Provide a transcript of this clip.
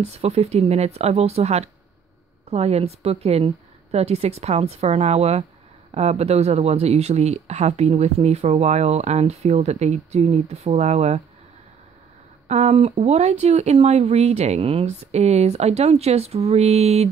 For 15 minutes. I've also had clients book in £36 for an hour, but those are the ones that usually have been with me for a while and feel that they do need the full hour. What I do in my readings is I don't just read.